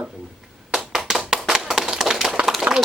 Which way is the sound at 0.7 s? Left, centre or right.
Centre.